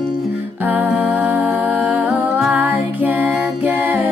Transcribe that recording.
Oh, I can't get.